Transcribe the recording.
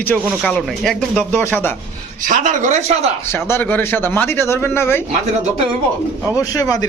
নিচেও কোনো কালো নাই, একদম ধবধবা সাদা। সাদার ঘরে সাদা। সাদার ঘরে সাদা। মাদিটা ধরবেন না ভাই? মাদিটা ধরতে হইব। অবশ্যই মাদি।